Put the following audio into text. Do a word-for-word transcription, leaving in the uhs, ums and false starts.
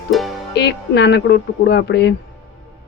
તો એક નાનકડો ટુકડો આપણે.